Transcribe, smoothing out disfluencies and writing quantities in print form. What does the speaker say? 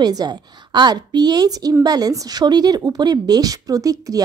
হয়ে যায়। আর pH imbalance শরীরের উপরে বেশ প্রতিক্রিয়া।